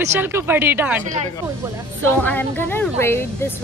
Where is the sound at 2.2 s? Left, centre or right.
Centre.